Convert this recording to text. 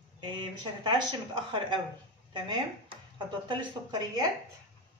مش هتتعشي متأخر قوي، تمام؟ هتبطلي السكريات.